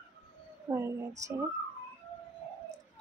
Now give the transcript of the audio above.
হয়ে গেছে।